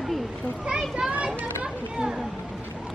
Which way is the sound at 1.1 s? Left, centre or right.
Right.